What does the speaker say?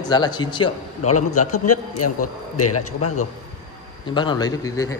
Giá là 9 triệu, đó là mức giá thấp nhất em có để lại cho các bác rồi. Nhưng bác nào lấy được thì liên hệ.